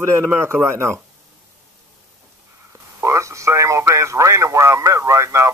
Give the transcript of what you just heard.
There in America right now? Well, it's the same old thing. It's raining where I'm at right now.